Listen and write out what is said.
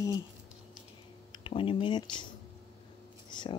20 minutes. So.